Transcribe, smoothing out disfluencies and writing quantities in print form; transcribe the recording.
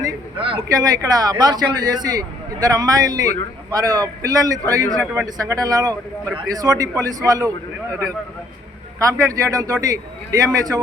ముఖ్యంగా ఇక్కడ అబార్షన్లు చేసి ఇద్దరు అమ్మాయిల్ని వారు పిల్లల్ని తొలగించినటువంటి సంఘటనలో మరి ఎస్ఓటి పోలీసు వాళ్ళు కంప్లైంట్ చేయడంతో డిఎంహెచ్ఓ.